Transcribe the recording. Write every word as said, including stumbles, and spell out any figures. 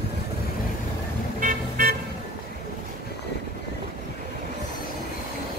(no speech)